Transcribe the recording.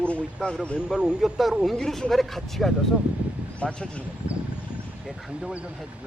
오고 있다. 그럼 왼발로 옮겼다. 그럼 옮기는 순간에 같이 가져서 맞춰주는 겁니다. 간격을 좀 해주고요.